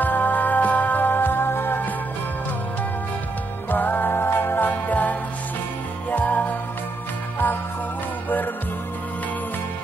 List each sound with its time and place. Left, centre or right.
0.0 s music: left
3.7 s music: left